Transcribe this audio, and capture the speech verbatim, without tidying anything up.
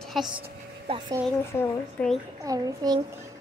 Test the thing so we'll break everything.